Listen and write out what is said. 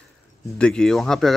देखिए वहाँ पे।